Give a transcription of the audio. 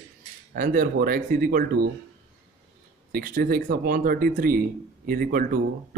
And therefore x is equal to 66 upon 33 is equal to